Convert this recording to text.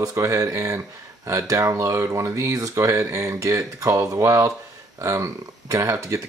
Let's go ahead and download one of these. Let's go ahead and get the Call of the Wild. Gonna have to get the